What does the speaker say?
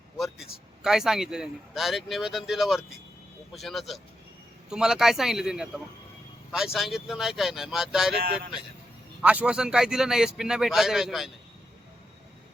वरतीच. काय सांगितलं त्यांनी? डायरेक्ट निवेदन दिलं वरती उपोषणाचं. तुम्हाला काय सांगितलं त्यांनी आता मग? काय सांगितलं नाही, काय नाही, डायरेक्ट भेट नाही. आश्वासन काय दिलं नाही? एसपींना भेटला काय नाही. त्यावेळेस? काय नाही.